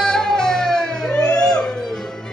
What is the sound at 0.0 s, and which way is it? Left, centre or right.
Music, centre.